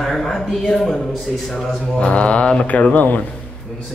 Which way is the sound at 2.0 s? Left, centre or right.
Left.